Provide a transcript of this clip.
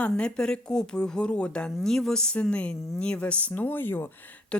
Не перекопую города ні восени, ні весною, то.